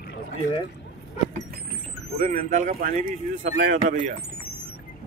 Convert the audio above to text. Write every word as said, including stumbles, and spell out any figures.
ये है पूरे नैनीताल का पानी भी इसी से सप्लाई होता भैया।